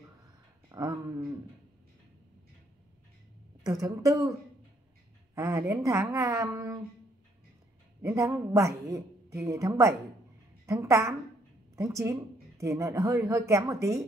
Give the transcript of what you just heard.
Từ tháng 4 đến tháng 7 thì tháng 7, tháng 8, tháng 9 thì nó hơi hơi kém một tí.